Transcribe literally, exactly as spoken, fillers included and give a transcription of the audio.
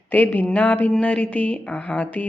ते भिन्नाभिन्न रीती आहाती.